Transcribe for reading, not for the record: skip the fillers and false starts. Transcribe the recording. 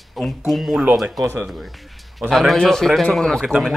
Un cúmulo de cosas, güey. O sea, Ah, no, yo sí tengo unos Renzo como que también.